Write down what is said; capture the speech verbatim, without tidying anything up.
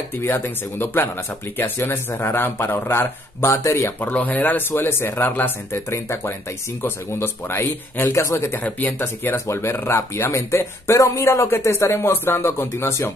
Actividad en segundo plano. Las aplicaciones se cerrarán para ahorrar batería. Por lo general suele cerrarlas entre treinta a cuarenta y cinco segundos por ahí, en el caso de que te arrepientas y quieras volver rápidamente. Pero mira lo que te estaré mostrando a continuación.